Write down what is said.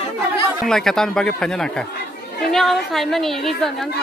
Lai kha tamni bagwi phaina nangkha? Tini obo phaimani reason wngkha.